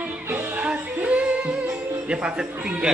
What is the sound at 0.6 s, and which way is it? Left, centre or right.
Music, right.